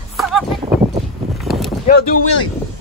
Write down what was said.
Yo, do Willy.